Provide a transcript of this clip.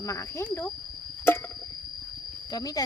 หมากแห้งดก ก็มีแต่